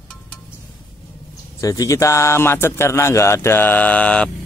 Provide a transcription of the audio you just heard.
Jadi kita macet karena nggak ada.